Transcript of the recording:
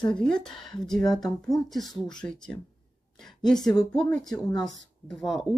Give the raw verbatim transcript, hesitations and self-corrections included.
Совет в девятом пункте: слушайте. Если вы помните, у нас два.